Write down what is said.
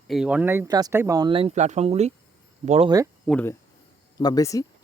এই অনলাইন ক্লাসটাই বা অনলাইন প্ল্যাটফর্মগুলি বড়ো হয়ে উঠবে বা বেশি।